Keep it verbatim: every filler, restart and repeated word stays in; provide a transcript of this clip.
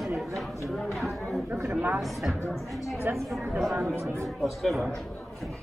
Look at the mountain. Just look at the mountain. That's clever.